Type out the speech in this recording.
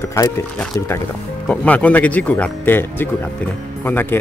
変えてやってみたけど、まあこんだけ軸があってね、こんだけ。